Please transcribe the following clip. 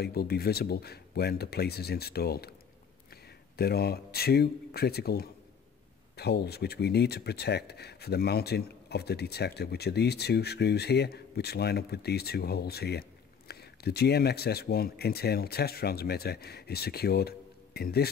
Will be visible when the plate is installed. There are two critical holes which we need to protect for the mounting of the detector, which are these two screws here, which line up with these two holes here. The GMXS-1 internal test transmitter is secured in this